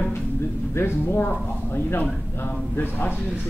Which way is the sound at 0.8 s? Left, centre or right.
Left.